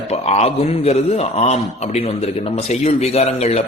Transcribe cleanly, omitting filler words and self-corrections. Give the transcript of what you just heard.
ஆகுங்கிறது ஆம் அப்படின்னு வந்திருக்கு. நம்ம செய்யுள் விகாரங்கள்ல.